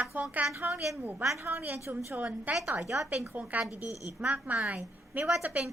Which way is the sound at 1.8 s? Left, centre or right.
Right.